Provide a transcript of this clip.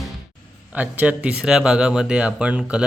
आजच्या तिसऱ्या भागामध्ये आपण कलर.